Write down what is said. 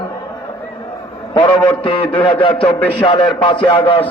পরবর্তী 2024 সালের 5ই আগস্ট।